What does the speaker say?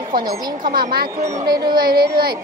คนวิ่งเข้ามามากขึ้นเรื่อยๆเรื่อยๆ